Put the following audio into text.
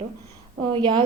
ಯಾವ.